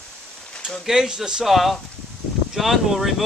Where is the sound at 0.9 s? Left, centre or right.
Right.